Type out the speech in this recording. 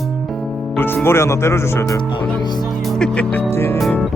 중거리 하나 때려주셔야 돼요.